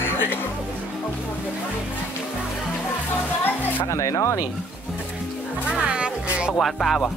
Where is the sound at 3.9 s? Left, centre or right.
Left.